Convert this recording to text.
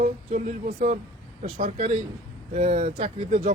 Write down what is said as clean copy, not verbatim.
40 বছর সরকারি চাকরিতে জব।